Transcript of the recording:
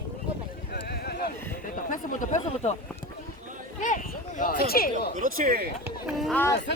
됐다. 패스부터, 패스부터. 그렇지. 그렇지. 아.